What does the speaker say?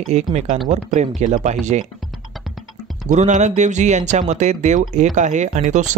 एकमेकांवर प्रेम केलं पाहिजे. गुरु नानक देवजी यांच्या मते देव एक आहे आणि तो.